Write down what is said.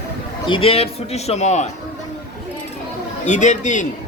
ঈদের ছুটির সময়, ঈদের দিন।